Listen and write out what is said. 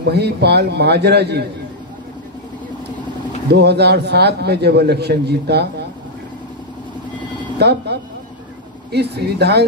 महिपाल माजरा जी 2007 में जब इलेक्शन जीता, तब इस विधान।